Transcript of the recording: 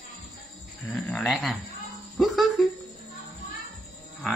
Lát nè.